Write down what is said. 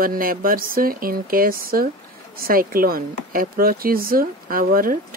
Neighbors in case cyclone approaches our.